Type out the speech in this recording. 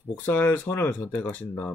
복사할 선을 선택하신 다음.